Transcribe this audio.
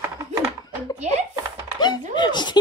Und jetzt? So.